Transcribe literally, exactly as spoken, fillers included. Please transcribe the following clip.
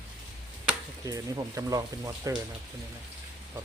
โอเค นี่ผมจำลองเป็นมอเตอร์นะครับตัวนี้นะ